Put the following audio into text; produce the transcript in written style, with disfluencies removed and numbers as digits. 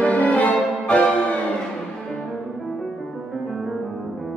(no speech)